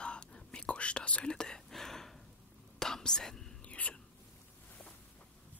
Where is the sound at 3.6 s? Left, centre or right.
Left.